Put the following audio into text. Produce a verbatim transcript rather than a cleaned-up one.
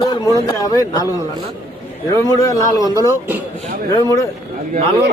వేల మూడు వందల యాభై, నాలుగు వందలు అన్న. ఇరవై మూడు వేల నాలుగు వందలు, ఇరవై మూడు నాలుగు.